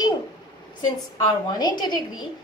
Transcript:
Since are 180 degree,